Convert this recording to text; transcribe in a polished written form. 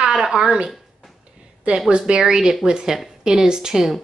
Army that was buried with him in his tomb.